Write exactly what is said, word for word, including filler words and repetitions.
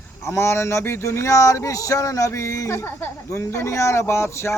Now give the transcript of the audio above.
আমার নবী দুনিয়ার বিশ্বের নবী, দুন দুনিয়ার বাদশাহ।